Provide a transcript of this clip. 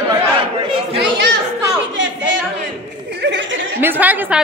Miss Perkins.